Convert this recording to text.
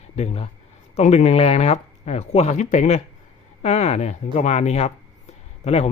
ดึงแล้วต้องดึงแรงๆนะครับขั้วหักที่เป๋งเลย เนี่ยถึงประมาณนี้ครับ ตอนแรกผม